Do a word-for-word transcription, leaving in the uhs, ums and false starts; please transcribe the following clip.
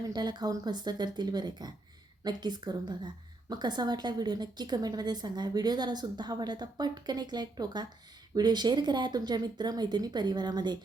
मिनिटाला खाऊन फस्त करतील बरे का. नक्कीच करून बघा. मग कसा वाटला व्हिडिओ नक्की कमेंटमध्ये सांगा. व्हिडिओ जरा सुद्धा आवडला तर पटकन एक लाईक ठोका. व्हिडिओ शेअर करा तुमच्या मित्र मैत्रिणी परिवारामध्ये.